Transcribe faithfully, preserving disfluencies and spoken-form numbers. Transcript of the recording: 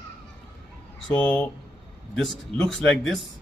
So this looks like this.